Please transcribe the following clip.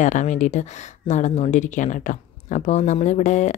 കയറാൻ വേണ്ടിയിട്ട് നടന്നുകൊണ്ടിരിക്കുകയാണ് കേട്ടോ. അപ്പോൾ നമ്മളിവിടെ